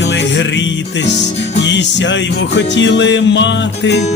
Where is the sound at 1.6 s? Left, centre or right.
Left.